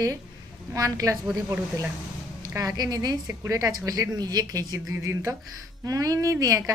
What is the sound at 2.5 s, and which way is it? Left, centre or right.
Speech, right.